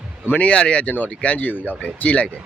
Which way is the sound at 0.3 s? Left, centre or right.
Left.